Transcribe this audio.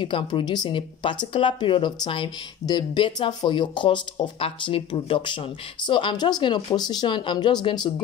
You can produce in a particular period of time, the better for your cost of actually production. So I'm just going to go.